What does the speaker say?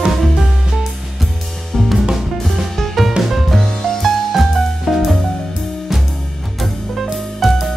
(no speech)